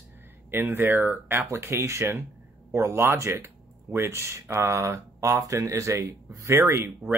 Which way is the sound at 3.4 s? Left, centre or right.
Right.